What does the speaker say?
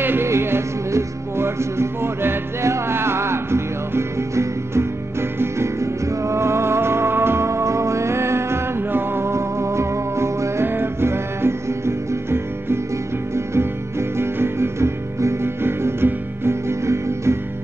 Yes, misfortune for to tell how I feel. Going nowhere fast.